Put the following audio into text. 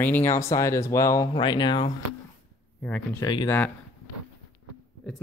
Raining outside as well right now. Here, I can show you that. It's